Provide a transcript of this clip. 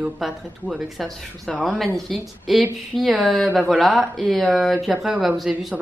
Cléopâtre et tout avec ça, parce que je trouve ça vraiment magnifique. Et puis bah voilà, et puis après bah, vous avez vu sur